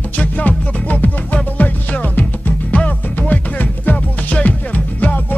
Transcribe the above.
Check out the book of Revelation. Earthquaking, devil shaking, loud.